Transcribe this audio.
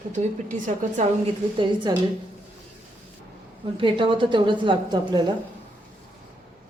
तर तुम्ही पिठी साखर चाळून घेतली तरी चालेल, पण फेटावं तर तेवढंच लागतं आपल्याला.